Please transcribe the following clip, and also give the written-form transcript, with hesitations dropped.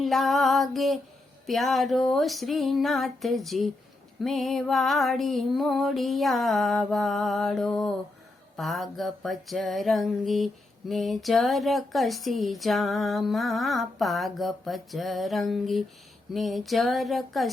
લાગે પ્યારો શ્રીનાથજી, મેવાડી મોડિયા વાળો. પાગ પચરંગી ને જરકસી જામા, પાગ પચરંગી ને જરકસી.